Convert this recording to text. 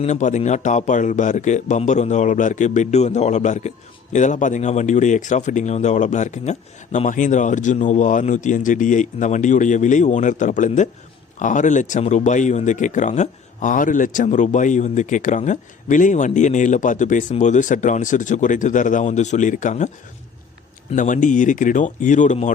பார்த்தீங்கன்னா டாப் அவைலபிளாக இருக்குது, பம்பர் வந்து அவைலபிளாக இருக்குது, பெட்டு வந்து அவைலபிளாக இருக்குது. இதெல்லாம் பார்த்தீங்கன்னா வண்டியுடைய எக்ஸ்ட்ரா ஃபிட்டிங்கில் வந்து அவைலபிளாக இருக்குங்க. இந்த மஹேந்திரா அர்ஜுன் நோவோ 605 DI இந்த வண்டியுடைய விலை ஓனர் தரப்புலேருந்து 6 லட்சம் ரூபாய் வந்து கேட்குறாங்க. 6 லட்சம் ரூபாய் வந்து கேட்குறாங்க. விலை வண்டியை நேரில் பார்த்து பேசும்போது சற்று அனுசரித்து குறைத்து தரதாக வந்து சொல்லியிருக்காங்க. இந்த வண்டி இருக்கிற இடம் ஈரோடு மாவட்டம்.